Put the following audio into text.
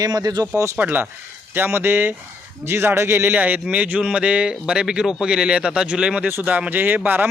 मेमध्ये जो पाऊस पडला त्यामध्ये जी झाडं गेलेली आहेत, मे जूनमध्ये बऱ्यापैकी रोपं गेलेली आहेत. आता जुलैमध्ये सुद्धा म्हणजे हे 12.